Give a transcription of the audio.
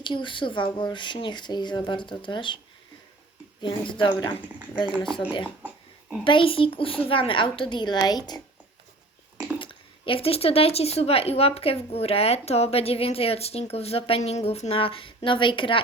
Usuwał, bo już nie chcę ich za bardzo też. Więc dobra, wezmę sobie. Basic usuwamy, auto delete. Jak coś, to dajcie suba i łapkę w górę, to będzie więcej odcinków z openingów na nowej.